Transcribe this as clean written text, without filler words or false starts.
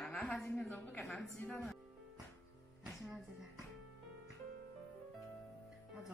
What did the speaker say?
那他今天都不敢拿鸡蛋了。来，现在这个。他昨。